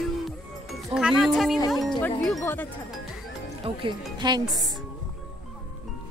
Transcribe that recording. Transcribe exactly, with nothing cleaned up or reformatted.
खाना अच्छा नहीं था, बट व्यू बहुत अच्छा था। Okay, thanks.